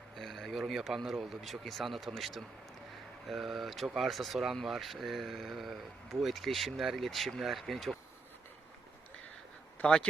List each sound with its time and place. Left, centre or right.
0.2 s speech: centre
9.8 s speech: centre